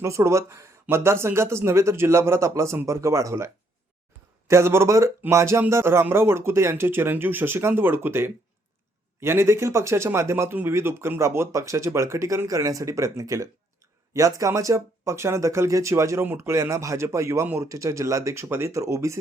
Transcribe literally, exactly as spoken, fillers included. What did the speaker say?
सोडवत मतदारसंघातच नव्हे तर जिल्हाभरात आपला संपर्क वाढवलाय. त्याचबरोबर माजी आमदार रामराव वडकुते यांचे चिरंजीव शशिकांत वडकुते यांनी देखील पक्षाच्या माध्यमातून विविध उपक्रम राबवत पक्षाचे बळकटीकरण करण्यासाठी प्रयत्न केले. याच कामाच्या पक्षाने दखल घेत शिवाजीराव मुटकुळे यांना भाजपा युवा मोर्चाच्या जिल्हाध्यक्षपदी तर ओबीसी.